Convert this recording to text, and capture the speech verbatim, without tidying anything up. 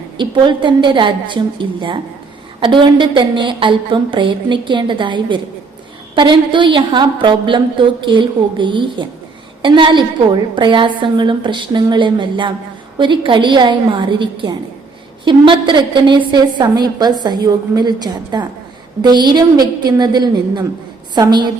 ഇപ്പോൾ തന്റെ രാജ്യം ഇല്ല. അതുകൊണ്ട് തന്നെ അല്പം പ്രയത്നിക്കേണ്ടതായി വരും. परंतु यहाँ प्रॉब्लम तो खेल हो गई है. എന്നാൽ ഇപ്പോൾ പ്രയാസങ്ങളും പ്രശ്നങ്ങളുമെല്ലാം ഒരു കളിയായി മാറിയിരിക്കുകയാണ്. हिम्मत रखने से समय पर सहयोग मिल जाता. ധൈര്യം വെക്കുന്നതിൽ നിന്നും സമയത്ത്.